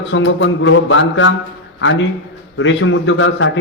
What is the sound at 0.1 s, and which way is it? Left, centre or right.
A man's voice, left.